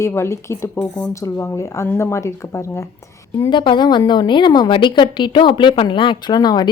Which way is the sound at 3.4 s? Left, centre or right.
Left.